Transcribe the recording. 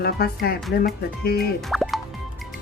แล้วก็แซมด้วยมะเขือเทศ